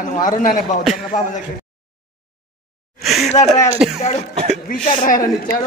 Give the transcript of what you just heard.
అరుణ్ అనే బాబు దొంగ బాబు దగ్గర పిజ్జా డ్రైవర్ అని ఇచ్చాడు, పిజ్జా డ్రైవర్ అని ఇచ్చాడు.